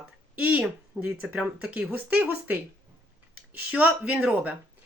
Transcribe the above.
І, дивіться, прям такий густий-густий. Що він робить?